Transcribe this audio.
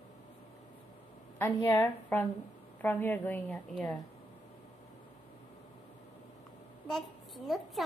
And here, from here going here. That looks.